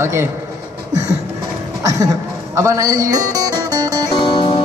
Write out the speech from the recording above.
Okey. Abang nak nyanyi ke?